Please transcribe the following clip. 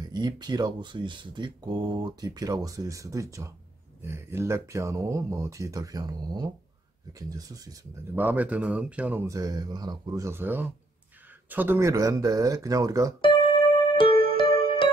EP라고 쓰일 수도 있고 DP라고 쓰일 수도 있죠. 예, 일렉 피아노, 뭐 디지털 피아노 이렇게 이제 쓸 수 있습니다. 이제 마음에 드는 피아노 음색을 하나 고르셔서요. 첫음이 레인데 그냥 우리가.